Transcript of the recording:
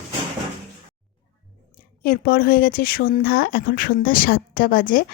এরপর হয়ে গেছে সন্ধ্যা, এখন সন্ধ্যা 7টা বাজে।